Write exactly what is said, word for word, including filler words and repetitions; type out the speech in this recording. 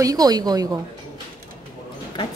이거 이거 이거.